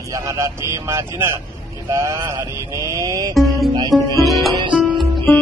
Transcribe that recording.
Yang ada di Madinah. Kita hari ini naik bis di